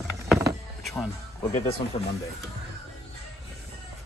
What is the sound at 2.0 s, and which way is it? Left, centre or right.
Speech, centre.